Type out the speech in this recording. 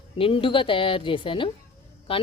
నిండుగా తయారు చేశాను. కానీ